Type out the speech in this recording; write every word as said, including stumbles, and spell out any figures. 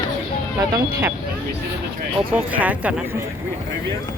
เราต้อง tap Opal Card ก่อนนะคะ